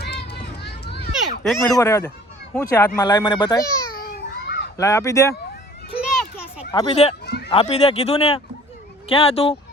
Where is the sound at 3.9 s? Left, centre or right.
Left.